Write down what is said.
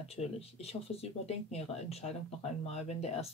Natürlich. Ich hoffe, Sie überdenken Ihre Entscheidung noch einmal, wenn der erste.